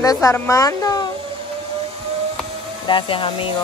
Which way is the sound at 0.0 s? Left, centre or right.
Centre.